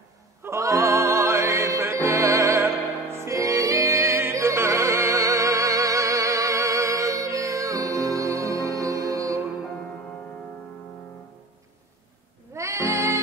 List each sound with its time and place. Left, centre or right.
0.4 s music: right
12.5 s music: right